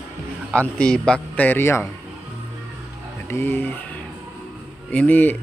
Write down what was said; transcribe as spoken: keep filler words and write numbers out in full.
Antibakterial. Jadi ini.